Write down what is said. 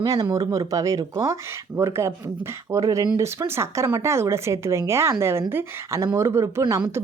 அந்த மொறுமொறுப்பாகவே இருக்கும். ஒரு 2 ஸ்பூன் சர்க்கரை மட்டும் அது கூட சேர்த்து வைங்க. அந்த வந்து அந்த மொறுமொறுப்பு நமுத்து.